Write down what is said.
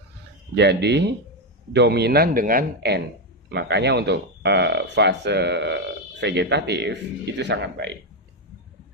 Jadi dominan dengan N. Makanya untuk fase vegetatif itu sangat baik.